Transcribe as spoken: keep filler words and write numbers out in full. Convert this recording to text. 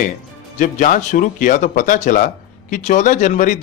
जब जांच शुरू किया तो पता चला कि चौदह जनवरी।